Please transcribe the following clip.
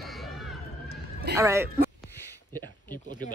All right. Yeah, keep looking.